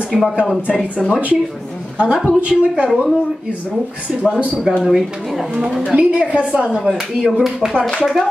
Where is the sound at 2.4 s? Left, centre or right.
Right.